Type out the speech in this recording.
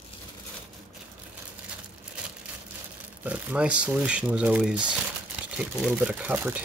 But my solution was always to take a little bit of copper